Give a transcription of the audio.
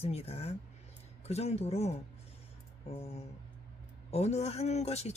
그 정도로 어느 한 것이.